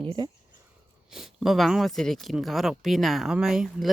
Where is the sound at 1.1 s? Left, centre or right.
Centre.